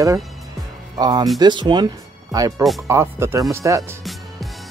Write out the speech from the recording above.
On this one, I broke off the thermostat.